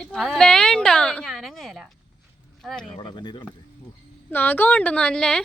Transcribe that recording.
വേണ്ട. നഖമുണ്ട് നല്ല.